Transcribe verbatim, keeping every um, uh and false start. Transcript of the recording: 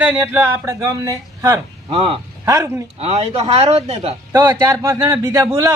ને એટલે આપણે ગામને સારું. હા. સારું કે નહીં? હા, એ તો હારો જ ને તાર. તો ચાર પાંચ જણા બીજા બોલાવો.